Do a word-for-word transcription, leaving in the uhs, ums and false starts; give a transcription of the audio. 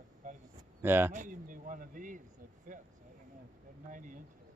Yeah. Might even be one of these that fits. I don't know. It's about ninety inches.